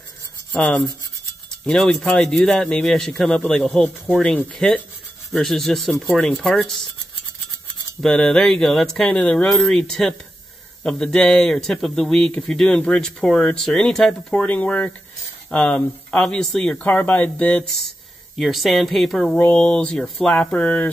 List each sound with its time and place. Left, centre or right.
0.5 s rub: centre
1.7 s speech: centre
8.0 s speech: centre
18.4 s speech: centre
19.3 s speech: centre